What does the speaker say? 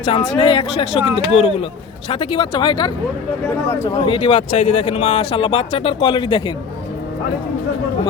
Chance নেই, 100 100 কিন্তু গরুগুলো। সাথে কি বাচ্চা ভাই এটার? বেটি বাচ্চা। এই যে দেখেন মাশাআল্লাহ, বাচ্চাটার কোয়ালিটি দেখেন।